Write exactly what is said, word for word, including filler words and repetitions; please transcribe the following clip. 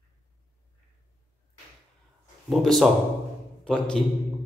Bom, pessoal, tô aqui.